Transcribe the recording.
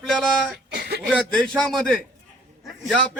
आपल्याला उभ्या देशामध्ये या.